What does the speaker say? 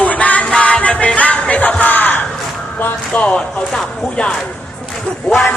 นานๆนั้นไปนั่งในสภา วันก่อนเขาจับผู้ใหญ่ วัน